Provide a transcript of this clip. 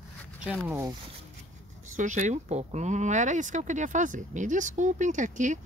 De novo. Sujei um pouco, não era isso que eu queria fazer. Me desculpem que aqui.